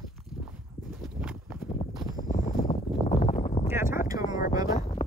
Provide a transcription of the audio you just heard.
Gotta talk to him more, Bubba.